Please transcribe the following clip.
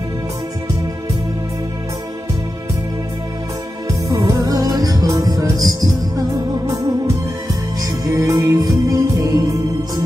What her first love, she gave meaning to.